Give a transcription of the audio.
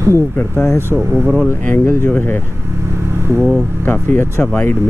Move करता है। So overall angle जो है वो काफ़ी अच्छा वाइड।